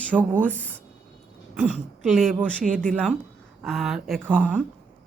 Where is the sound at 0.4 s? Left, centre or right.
Centre.